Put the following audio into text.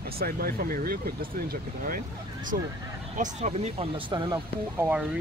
A sidebar for me real quick, just to inject it, all right? So, us having the understanding of who our